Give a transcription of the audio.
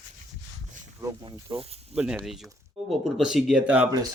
બ્લોગમાં મિત્રો બને રહીજો. બપોર પછી ગયા હતા આપણે.